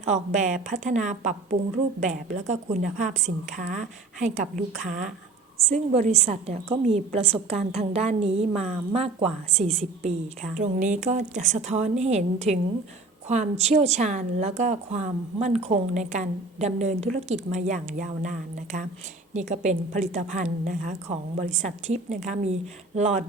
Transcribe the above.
ออกแบบพัฒนาปรับปรุงรูปแบบแล้วก็คุณภาพสินค้าให้กับลูกค้า ซึ่งบริษัทเนี่ยก็มีประสบการณ์ทางด้านนี้มามากกว่า 40 ปีค่ะ ตรงนี้ก็จะสะท้อนให้เห็นถึงความเชี่ยวชาญแล้วก็ความมั่นคงในการดำเนินธุรกิจมาอย่างยาวนานนะคะ นี่ก็เป็นผลิตภัณฑ์นะคะของบริษัททิพย์นะคะมีหลอด